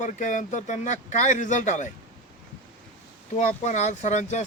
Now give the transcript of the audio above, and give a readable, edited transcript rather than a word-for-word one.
केल्यानंतर त्यांना काय रिझल्ट आलाय तो आपण आज सरांच्या.